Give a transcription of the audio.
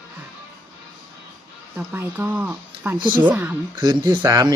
ค่ะ ต่อไปก็ฝันคืนที่สาม คืนที่สาม